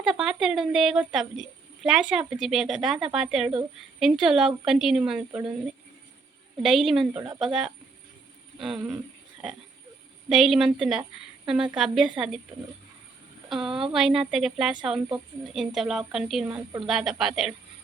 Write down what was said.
ದಾದ ಪಾತೆರೊಡುಂದೇ ಗೊತ್ತಾಪುಜಿ, ಫ್ಲ್ಯಾಶ್ ಆಪುಜಿ ಬೇಗ. ದಾದ ಪಾತೆರೊಡು, ಎಂಚ ವ್ಲಾಗ್ ಕಂಟಿನ್ಯೂ ಮನ್ಪೊಡುಂದು. ಡೈಲಿ ಮನ್ಪೊಡು. ಅಪಗ ಡೈಲಿ ಮಂತುಂಡ ನಮಕ್ ಅಭ್ಯಾಸ ಆದಿಪ್ಪುಂಡು. ಅವು ಐನಾತೆಗೆ ಫ್ಲ್ಯಾಶ್ ಆವೊಂದು ಪೋಪುಂಡು, ಎಂಚ ವ್ಲಾಗ್ ಕಂಟಿನ್ಯೂ ಮನ್ಪೊಡು, ದಾದ ಪಾತೆರೊಡು.